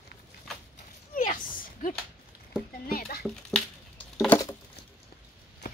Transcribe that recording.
Yes, good. Den nede.